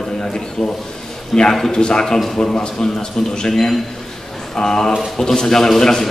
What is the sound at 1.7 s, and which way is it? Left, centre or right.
A man's voice, left.